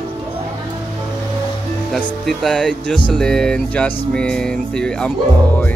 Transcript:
That's Tita Jocelyn, Jasmine, Tio Ampoy.